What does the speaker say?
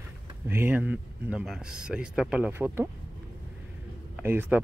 Vean nomás, ahí está para la foto. Ahí está.